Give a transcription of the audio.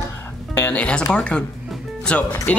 And it has a barcode. So it